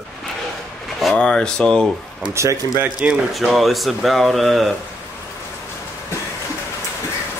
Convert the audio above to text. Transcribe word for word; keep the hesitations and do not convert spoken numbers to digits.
All right, so I'm checking back in with y'all. It's about uh.